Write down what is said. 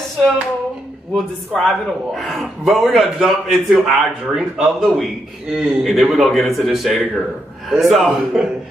Will describe it all. But we're gonna jump into our drink of the week, and then we're gonna get into the Shaded Girl. So.